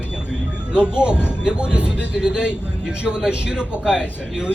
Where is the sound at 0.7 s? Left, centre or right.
Centre.